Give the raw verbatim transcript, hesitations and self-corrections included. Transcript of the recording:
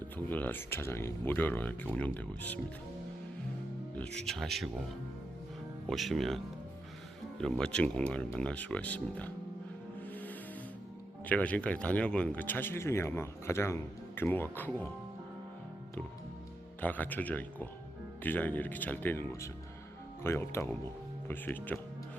통도사 주차장이 무료로 이렇게 운영되고 있습니다. 그래서 주차하시고 오시면 이런 멋진 공간을 만날 수가 있습니다. 제가 지금까지 다녀본 그 차실 중에 아마 가장 규모가 크고 또 다 갖춰져 있고 디자인이 이렇게 잘 되어 있는 곳은 거의 없다고 뭐 볼 수 있죠.